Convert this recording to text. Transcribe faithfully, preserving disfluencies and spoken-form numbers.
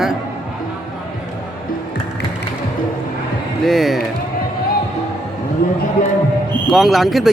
นี่ กองหลังขึ้นไป